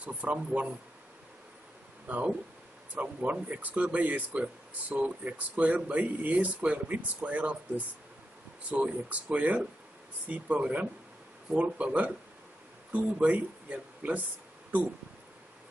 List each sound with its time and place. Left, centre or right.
0.0 s speech: right
2.0 s speech: right